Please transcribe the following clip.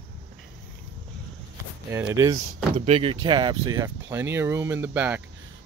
And it is the bigger cab, so you have plenty of room in the back.